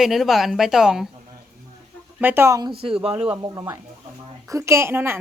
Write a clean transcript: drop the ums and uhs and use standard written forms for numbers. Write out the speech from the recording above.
หรือว่าอันใบตอง ใบตองซื่อบ่ หรือว่าหมกหน่อไม้ คือแกะแนวนั้น